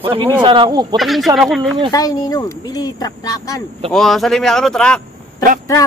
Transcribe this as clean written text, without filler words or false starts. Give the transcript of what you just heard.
Pota kini sana aku, pota kini sana aku. Tay, Ninong, bili truck-truckan. O, sali mi kanu truck. Truck, truck.